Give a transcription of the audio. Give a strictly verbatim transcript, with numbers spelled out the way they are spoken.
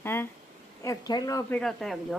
હા. એક ઠેલો ફેરો તો એક.